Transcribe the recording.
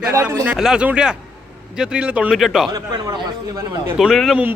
അല്ല അർസൻകുട്ടിയാ, ഇജ്ജ് എത്രയില്ല? 98-ഓ? 98-ന് മുമ്പ്.